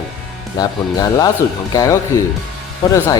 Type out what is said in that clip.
และผลงานล่าสุดของแกก็คือมอเตอร์ไซ